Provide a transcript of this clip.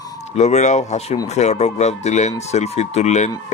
লোবেরাও হাসি মুখে অটোগ্রাফ দিলেন, সেলফি তুললেন।